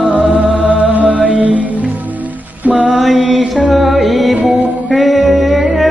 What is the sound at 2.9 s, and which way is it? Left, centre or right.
Mantra, centre.